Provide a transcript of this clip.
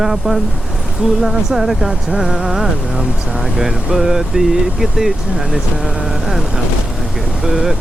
पण फुलासारखा छान, आमचा गणपती किती छान छान, आमचा गणपती.